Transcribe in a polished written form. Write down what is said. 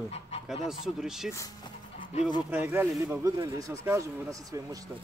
Когда суд решит, либо вы проиграли, либо выиграли, если он скажет, выносить свое имущество.